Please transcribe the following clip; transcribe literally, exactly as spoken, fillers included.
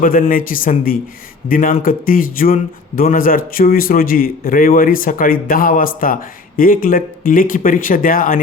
बदलण्याची संधी. दिनांक तीस जून दोन हजार चोवीस रोजी रविवारी सकाळी दहा वाजता एक ल लेखी परीक्षा द्या आणि.